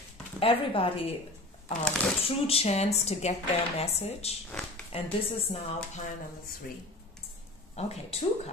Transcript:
Everybody a true chance to get their message. And this is now pile number 3. Okay, 2 cards.